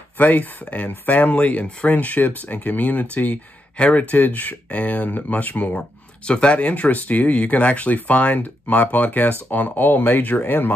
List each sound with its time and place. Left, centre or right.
0.2 s speech: left